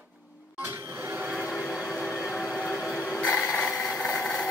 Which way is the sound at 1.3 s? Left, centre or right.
Centre.